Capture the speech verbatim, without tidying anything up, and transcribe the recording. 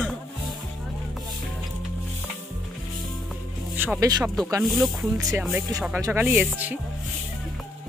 সবে সব দোকানগুলো খুলছে, আমরা একটু সকাল সকালই এসছি।